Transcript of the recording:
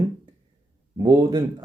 모든.